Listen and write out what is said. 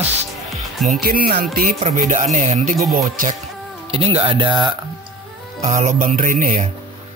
Mungkin nanti perbedaannya ya, nanti gue mau cek. Ini nggak ada lubang drainnya ya.